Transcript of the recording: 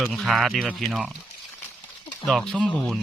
บิ่งขาติล่ะพี่น้อง ดอกสมบูรณ์